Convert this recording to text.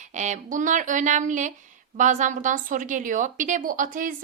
Bunlar önemli. Bazen buradan soru geliyor. Bir de bu ateizm.